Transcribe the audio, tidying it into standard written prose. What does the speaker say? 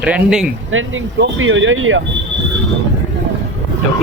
Trending. Trending ટોપીઓ જોઈ લ્યો.